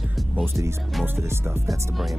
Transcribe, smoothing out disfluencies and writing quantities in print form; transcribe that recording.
Most of this stuff, that's the brand.